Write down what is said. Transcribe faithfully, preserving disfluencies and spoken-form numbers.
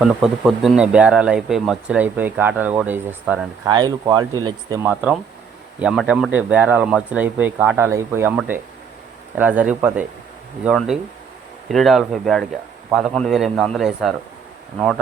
కొన్ని పొద్దు పొద్దున్నే బేరాలు అయిపోయి, మచ్చులు అయిపోయి, కాటాలు కూడా వేసేస్తారండి. కాయలు క్వాలిటీలు వచ్చితే మాత్రం ఎమ్మటెమ్మటే బేరాలు మచ్చులు అయిపోయి, కాటాలు అయిపోయి ఎమ్మటే ఇలా జరిగిపోతాయి. చూడండి, three double five బ్యాడ్గా పదకొండు వేల ఎనిమిది వందలు వేశారు. నూట.